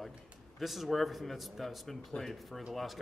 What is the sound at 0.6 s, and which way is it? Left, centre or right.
Speech, centre.